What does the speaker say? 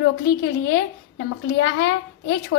Broccoli के लिए नमक लिया है, एक छोटा।